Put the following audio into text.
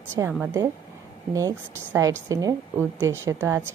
আমাদের next site সিনের উদ্দেশ্যে। তো আজকে।